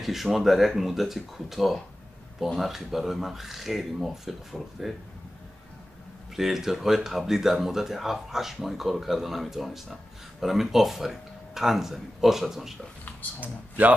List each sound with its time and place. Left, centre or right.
0.0 s speech: centre
6.3 s speech: centre
13.4 s speech: right